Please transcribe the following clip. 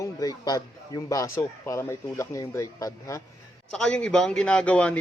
Brake pad, yung baso, para maitulak niya yung brake pad, ha. Saka yung iba, ang ginagawa nila,